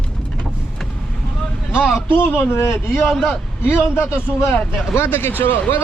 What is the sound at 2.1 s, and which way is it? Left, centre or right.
Speech, left.